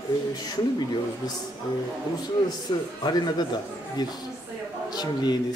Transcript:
Şunu biliyoruz biz, uluslararası arenada da bir kimliğiniz,